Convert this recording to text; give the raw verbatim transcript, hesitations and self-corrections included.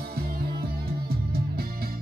(no speech)